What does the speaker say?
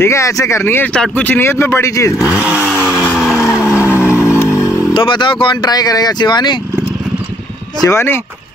ठीक है, ऐसे करनी है स्टार्ट, कुछ नहीं है इसमें बड़ी चीज। तो बताओ कौन ट्राई करेगा? शिवानी? शिवानी?